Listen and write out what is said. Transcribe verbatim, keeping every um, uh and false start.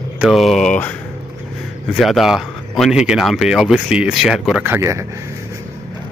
तो ज़्यादा उन्हीं के नाम पे ऑब्वियसली इस शहर को रखा गया है।